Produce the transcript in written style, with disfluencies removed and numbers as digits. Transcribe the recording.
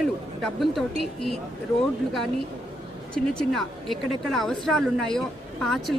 డబ్బులతోటి ఈ రోడ్లు కానీ చిన్న చిన్న ఎక్కడెక్కడ అవసరాలు ఉన్నాయో పాచలు.